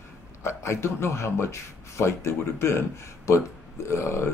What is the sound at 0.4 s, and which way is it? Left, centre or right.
Speech, left.